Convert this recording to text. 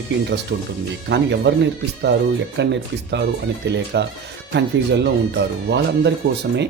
Interest ఉంటుంది, కానీ ఎవరు నేర్పిస్తారు, ఎక్కడ నేర్పిస్తారు అని తెలియక కన్ఫ్యూజన్లో ఉంటారు. వాళ్ళందరి కోసమే.